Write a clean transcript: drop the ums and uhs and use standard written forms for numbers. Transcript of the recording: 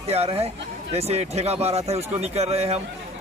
आ रहे हैं, जैसे ठेका बारात है उसको नहीं कर रहे हैं हम।